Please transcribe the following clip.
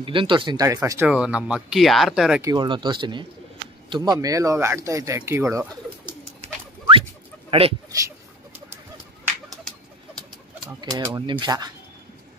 ಇದನ್ನು ತೋರಿಸ್ತೀನಿ ತಾಳಿ. ಫಸ್ಟು ನಮ್ಮ ಅಕ್ಕಿ ಆಡ್ತಾ ಇರೋ ಅಕ್ಕಿಗಳನ್ನ ತೋರಿಸ್ತೀನಿ. ತುಂಬ ಮೇಲೆ ಹೋಗಿ ಆಡ್ತೈತೆ ಅಕ್ಕಿಗಳು. ಅಡಿ ಓಕೆ, ಒಂದು ನಿಮಿಷ.